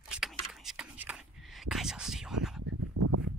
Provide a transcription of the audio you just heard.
He's coming, he's coming, he's coming, he's coming. Guys, I'll see you on the.